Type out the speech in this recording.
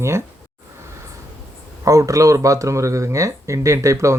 அவுட்டரில் ஒரு பாத்ரூம் இருக்குதுங்க. இந்தியன் டைப்பில்.